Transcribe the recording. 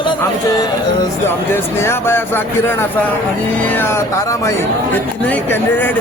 आमचे स्नेहाबाय आसा, किरण आसा आनी तारामाई, हे तिनूय कॅन्डिडेट.